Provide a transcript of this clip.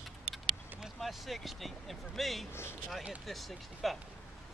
With my 60, and for me, I hit this 65.